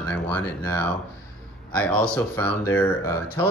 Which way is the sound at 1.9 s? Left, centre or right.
Centre.